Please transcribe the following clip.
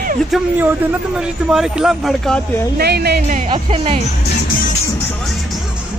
ये तुम नहीं होते ना तो मुझे तुम्हारे खिलाफ भड़काते हैं। नहीं नहीं नहीं, अक्षय नहीं।